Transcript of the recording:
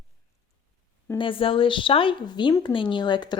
Не залишай ввімкнені електро.